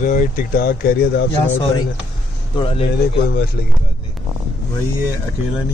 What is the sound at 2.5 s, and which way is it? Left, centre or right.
Speech, left.